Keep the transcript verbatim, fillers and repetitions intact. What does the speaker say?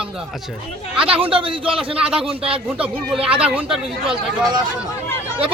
আমরা। আচ্ছা। আধা ঘন্টার বেশি জল আসে না, আধা ঘন্টা, এক ঘন্টা ভুল বলে আধা ঘন্টার বেশি জল থাকে না।